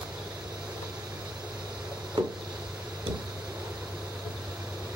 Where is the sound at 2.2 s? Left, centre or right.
Right.